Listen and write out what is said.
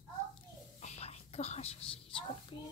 Oh my gosh, she's gonna be.